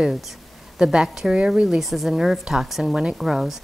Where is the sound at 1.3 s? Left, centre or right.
Right.